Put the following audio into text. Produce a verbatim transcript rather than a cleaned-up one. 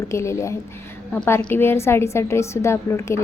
केलेले आहेत. पार्टीवेअर साडीचा ड्रेससुद्धा अपलोड केलेला.